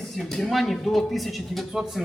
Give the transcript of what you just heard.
В Германии до 1917.